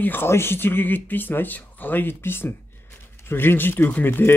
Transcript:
Қалай шетелге кетпейсің, айтшы, қалай кетпейсің? Ренжиді үкімет.